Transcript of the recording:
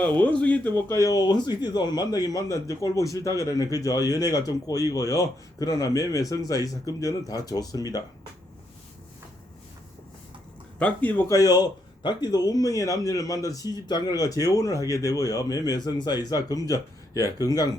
원숭이 때 볼까요? 원숭이 때도 오늘 만나긴 만났는데 꼴보기 싫다 그러네. 그죠? 연애가 좀 꼬이고요. 그러나 매매, 성사, 이사, 금전은 다 좋습니다. 닭띠 볼까요? 닭띠도 운명의 남녀를 만나서 시집장가와 재혼을 하게 되고요. 매매, 성사, 이사, 금전, 예, 건강.